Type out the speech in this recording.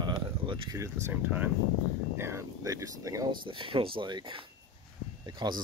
electrocuted at the same time, and they do something else that feels like it causes.